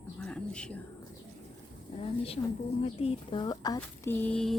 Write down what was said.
Ano siya? Marami siyang bunga dito, ate.